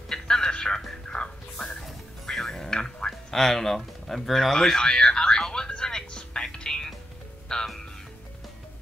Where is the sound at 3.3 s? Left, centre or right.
Centre.